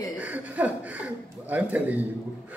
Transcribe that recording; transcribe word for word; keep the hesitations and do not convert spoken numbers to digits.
I'm telling you.